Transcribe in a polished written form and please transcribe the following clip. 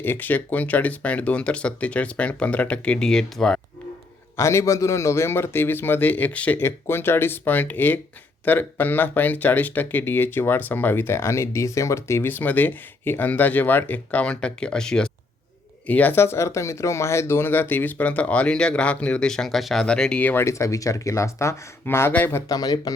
139.2 तर 47.15% DA वाढ. आणि बंधूंनो, नोव्हेंबर 23मध्ये 139.1 तर 50.40% DAची वाढ संभावित आहे आणि डिसेंबर 23मध्ये ही अंदाजे वाढ 51% अशी असते. याचाच अर्थ मित्र, माहे 2023पर्यंत ऑल इंडिया ग्राहक निर्देशांकाच्या आधारे DA वाढीचा विचार केला असता महागाई भत्तामध्ये 50.